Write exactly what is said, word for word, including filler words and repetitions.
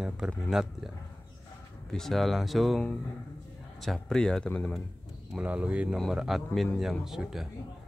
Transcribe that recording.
Berminat ya, bisa langsung japri ya teman-teman, melalui nomor admin yang sudah.